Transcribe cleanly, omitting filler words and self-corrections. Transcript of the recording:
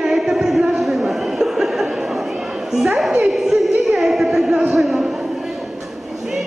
Это предложила. Заметьте, не я это предложила.